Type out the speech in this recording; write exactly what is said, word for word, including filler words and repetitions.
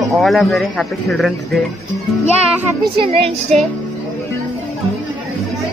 All a very happy Children's Day. Yeah, happy Children's Day.